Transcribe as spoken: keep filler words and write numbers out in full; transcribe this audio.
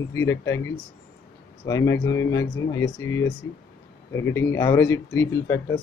Three rectangles. So I maximum, V maximum, I S C, V S C. We are getting average it three fill factors.